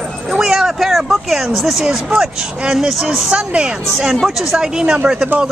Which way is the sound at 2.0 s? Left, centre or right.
Centre.